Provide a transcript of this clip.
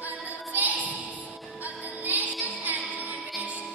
On the faces of the nations and generations.